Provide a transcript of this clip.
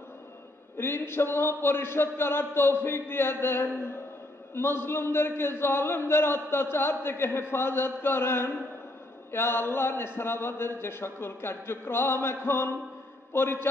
ঋণ সমূহ পরিশোধ করার তৌফিক দিয়ে দেন। মজলুমদেরকে জালেমদের অত্যাচার থেকে হেফাজত করেন। ইয়া আল্লাহ, নেসারাবাদের যে সকল কার্যক্রম এখন পরিচালনা।